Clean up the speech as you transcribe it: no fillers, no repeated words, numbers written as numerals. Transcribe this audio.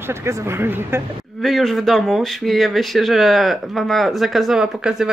Troszeczkę zwolnię. My już w domu śmiejemy się, że mama zakazała pokazywać.